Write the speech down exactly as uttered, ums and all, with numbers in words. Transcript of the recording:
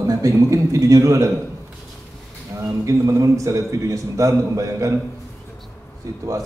Mapping. Mungkin videonya dulu ada nggak? Nah, mungkin teman-teman bisa lihat videonya sebentar untuk membayangkan situasi.